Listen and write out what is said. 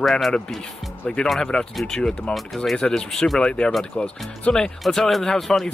Ran out of beef. Like, they don't have enough to do two at the moment because, like I said, it's super late. They are about to close. So anyway, let's head in and have fun, eat